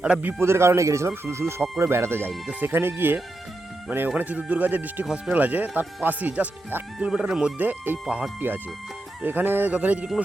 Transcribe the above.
একটা বিপদের কারণে গিয়েছিলাম, শুধু শুধু শখ করে বেড়াতে যাইনি। তো সেখানে গিয়ে মানে ওখানে চিত্রদুর্গা যে ডিস্ট্রিক্ট হসপিটাল আছে তার পাশেই জাস্ট 1 কিলোমিটারের মধ্যে এই পাহাড়টি আছে। তো এখানে যথারীতি কোনো